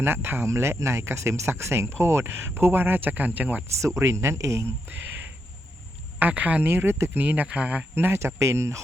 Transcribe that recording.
นธรรม และนายเกษมศักดิ์แสงโพธิ์ผู้ว่าราชการจังหวัดสุรินทร์นั่นเอง อาคารนี้หรือตึกนี้นะคะ น่าจะเป็น